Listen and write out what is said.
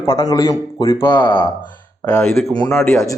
படங்களையும் குறிப்பாக இதுக்கு முன்னாடி அஜித்.